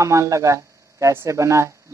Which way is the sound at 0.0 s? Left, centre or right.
Right.